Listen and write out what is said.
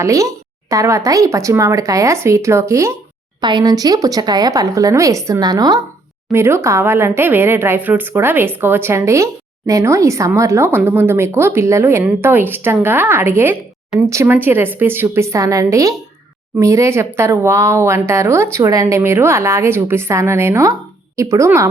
తర్వాత ఈ పచ్చి మామిడికాయ స్వీట్లోకి పైనుంచి పుచ్చకాయ పలుకులను వేస్తున్నాను. మీరు కావాలంటే వేరే డ్రై ఫ్రూట్స్ కూడా వేసుకోవచ్చండి. నేను ఈ సమ్మర్లో ముందు ముందు మీకు పిల్లలు ఎంతో ఇష్టంగా అడిగే మంచి మంచి రెసిపీస్ చూపిస్తానండి. మీరే చెప్తారు వావ్ అంటారు. చూడండి మీరు, అలాగే చూపిస్తాను నేను. ఇప్పుడు మా